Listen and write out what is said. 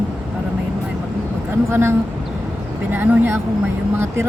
Para may mag ano ka ng pinaano niya ako may yung mga tira.